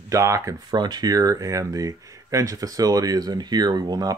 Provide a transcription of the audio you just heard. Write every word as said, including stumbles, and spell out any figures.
Dock in front here, and the engine facility is in here. We will not